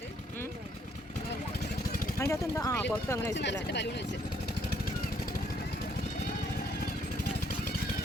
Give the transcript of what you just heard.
അതിന്റെ അകത്ത് എന്താ? ആ, പുറത്ത് അങ്ങനെ വെച്ചിട്ടല്ലേ? ബലൂൺ വെച്ച്.